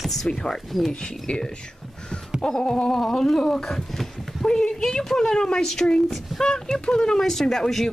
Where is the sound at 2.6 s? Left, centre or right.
Left.